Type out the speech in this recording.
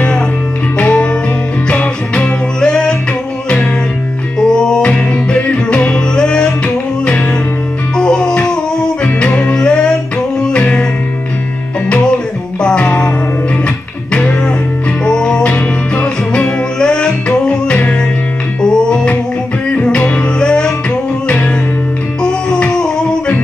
Oh, 'cause I'm rolling, rolling. Oh, baby, rolling, rolling. Oh, baby, rolling, rolling. I'm rolling on by. Yeah. Oh, 'cause I'm rolling, rolling. Oh, baby, rolling, rolling. Oh, baby.